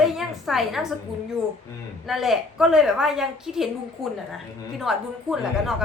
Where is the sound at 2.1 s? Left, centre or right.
Centre.